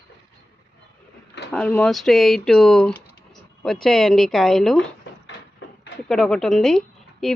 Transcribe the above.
Almost 8 వచ్చాయండి కాయలు. ఇక్కడ ఒకటి ఉంది.